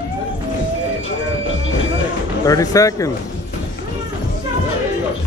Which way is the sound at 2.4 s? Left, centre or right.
Centre.